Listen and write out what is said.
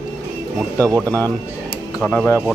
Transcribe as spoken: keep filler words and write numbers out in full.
முட்டை போட்டு நான் கனவை போட்டு.